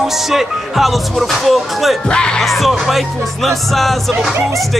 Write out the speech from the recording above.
Shit, hollows with a full clip. I saw rifles, limb size of a pool stick.